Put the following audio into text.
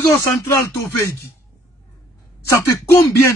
Centrale to fe yi ki. Ça fait combien?